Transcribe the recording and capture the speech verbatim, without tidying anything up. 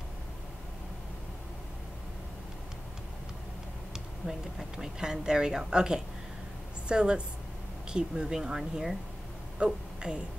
I can get back to my pen. There we go. Okay, so let's keep moving on here. Oh, I